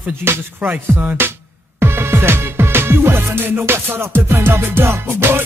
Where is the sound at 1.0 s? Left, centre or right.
Right.